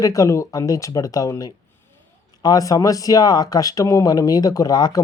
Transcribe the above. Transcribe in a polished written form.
హెచ్చరికలు అందించబడతా ఉన్నాయి. ఆ సమస్య, ఆ కష్టము మన మీదకు రాక.